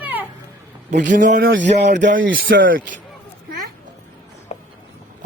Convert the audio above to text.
Bugün oynuyoruz yerden yüksek.